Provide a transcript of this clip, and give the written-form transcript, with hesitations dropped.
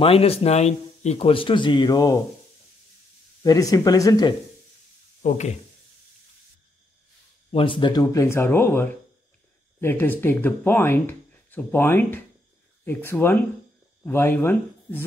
Minus 9 equals to 0. Very simple, isn't it? Okay. Once the two planes are over, let us take the point. So point x1, y1,